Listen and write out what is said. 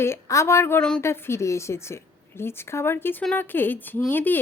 আবার গরমটা ফিরে এসেছে। রিচ খাবার কিছু না খেয়ে ঝিঙে দিয়ে।